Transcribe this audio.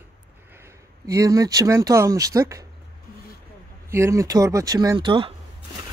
20 çimento almıştık. 20 torba çimento.